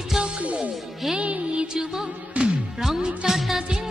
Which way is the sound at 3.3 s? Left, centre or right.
Centre.